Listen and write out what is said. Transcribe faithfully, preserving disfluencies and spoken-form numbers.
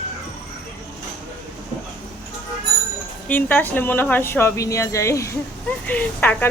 কিনতে আসলে মনে হয় সবই নেওয়া যায়, টাকার।